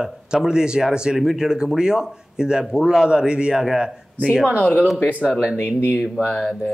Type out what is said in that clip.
தமிழ் தேசிய அரசியலை மீட்டெடுக்க முடியும். இந்த பொருளாதார ரீதியாக சீமான் அவர்களும் பேசுறாருல இந்த இந்தி.